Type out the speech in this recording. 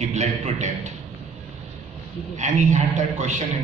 He bled to death. And he had that question in